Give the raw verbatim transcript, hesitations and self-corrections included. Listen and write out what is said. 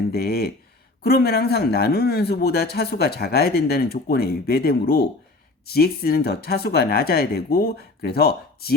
되는데 그러면 항상 나누는 수보다 차수가 작아야 된다는 조건에 위배되므로 지엑스는 더 차수가 낮아야 되고 그래서.